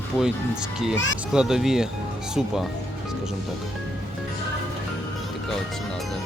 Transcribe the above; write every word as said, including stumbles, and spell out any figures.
Японські складові супа, скажімо так. Така от ціна за.